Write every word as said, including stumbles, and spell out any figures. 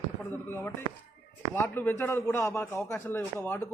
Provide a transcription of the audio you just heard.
చెప్పడం జరుగుతుంది. కాబట్టి వార్డులు పెంచడానికి కూడా మనకు అవకాశం లేదు. ఒక వార్డుకు.